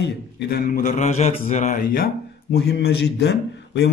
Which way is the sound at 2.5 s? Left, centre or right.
Left.